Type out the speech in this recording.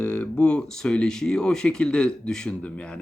Bu söyleşiyi o şekilde düşündüm yani.